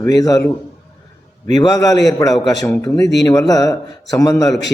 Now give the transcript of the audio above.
వివాదాలు ఏర్పడే అవకాశం ఉంటుంది. దీనివల్ల సంబంధాలు.